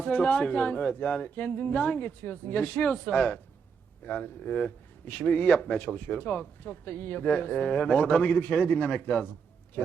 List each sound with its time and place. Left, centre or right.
0.0 s speech: left